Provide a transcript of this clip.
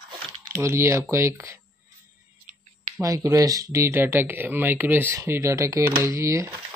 और ये आपका एक micro SD data cable है जी ये।